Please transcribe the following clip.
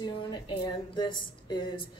And this is